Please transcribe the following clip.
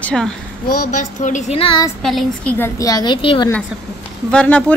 अच्छा, वो बस थोड़ी सी ना स्पेलिंग्स की गलती आ गई थी, वरना सब वरना पूरे।